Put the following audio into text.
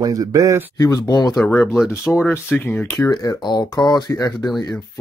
Explains it best. He was born with a rare blood disorder, seeking a cure at all costs. He accidentally